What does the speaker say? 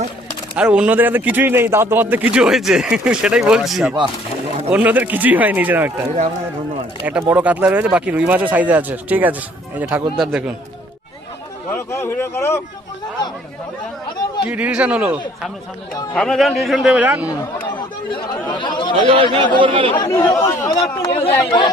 আর অন্যদের এত কিছুই নেই, তাও তোমার তো কিছু হয়েছে, সেটাই বলছি। অন্যদের কিছুই হয়নি সেরকম একটা। একটা বড় কাতলা রয়েছে, বাকি রুই মাছও সাইজে আছে। ঠিক আছে, এই যে ঠাকুরদার দেখুন কি ডিসিশন হলো। সামনে যান, ডিসিশন দেবে যান।